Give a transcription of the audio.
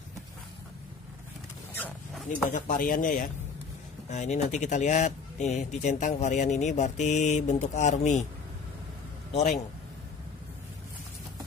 Ini banyak variannya ya. Nah, ini nanti kita lihat nih dicentang varian ini berarti bentuk army loreng.